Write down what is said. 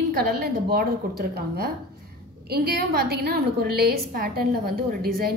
கலரில் இந்த பார்டர் கொடுத்துருக்காங்க. இங்கேயும் பார்த்தீங்கன்னா நம்மளுக்கு ஒரு லேஸ் பேட்டர்னில் வந்து ஒரு டிசைன்.